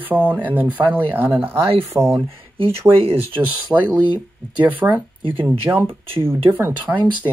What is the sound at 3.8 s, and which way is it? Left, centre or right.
Speech, centre.